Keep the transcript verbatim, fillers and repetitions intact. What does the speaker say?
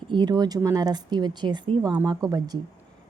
ఈరోజు మన రెసిపీ వచ్చేసి వామాకు బజ్జీ.